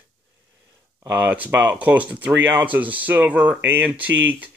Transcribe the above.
It's about close to 3 ounces of silver, antiqued.